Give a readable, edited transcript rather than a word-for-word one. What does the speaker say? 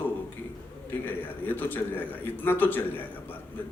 कि ठीक है यार, ये तो चल जाएगा, इतना तो चल जाएगा, बाद में।